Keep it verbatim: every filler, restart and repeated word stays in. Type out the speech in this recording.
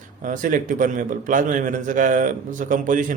Selective permeable. Plasma मेम्ब्रेनचं काय composition?